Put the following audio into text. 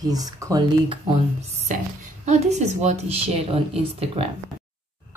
His colleague on set. Now, this is what he shared on Instagram.